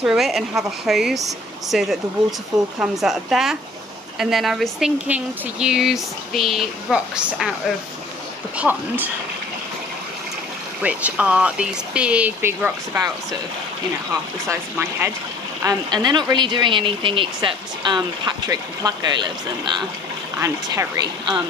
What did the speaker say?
Through it and have a hose so that the waterfall comes out of there. And then I was thinking to use the rocks out of the pond, which are these big, big rocks about sort of, you know, half the size of my head. And they're not really doing anything except Patrick the Pleco lives in there and Terry.